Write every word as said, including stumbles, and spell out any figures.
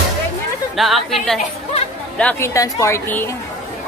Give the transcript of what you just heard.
The acquaintance, the acquaintance party.